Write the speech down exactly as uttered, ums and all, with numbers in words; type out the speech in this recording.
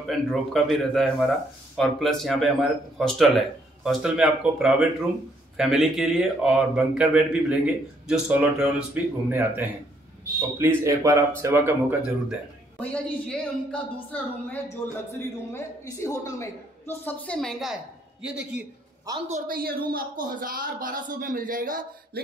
And drop का भी रहता है हमारा। और प्लस यहाँ पे हमारा हॉस्टल है, हॉस्टल में आपको private room family के लिए और बंकर बेड भी मिलेंगे जो सोलो ट्रेवलर्स भी घूमने आते हैं। तो प्लीज़ एक बार आप सेवा का मौका जरूर दें। भैया जी ये उनका दूसरा रूम है जो लग्जरी रूम है इसी होटल में, जो सबसे महंगा है। ये देखिए, आमतौर पे ये रूम आपको हजार बारह सौ में मिल जाएगा। लेकिन।